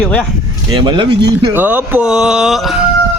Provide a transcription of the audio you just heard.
Kuya. Eh, malamig yun. Opo.